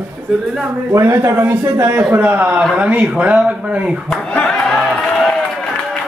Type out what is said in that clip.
Bueno, esta camiseta es para mi hijo, nada más que para mi hijo.